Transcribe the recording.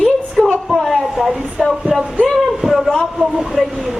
Українського поета, він став правдивим пророком України.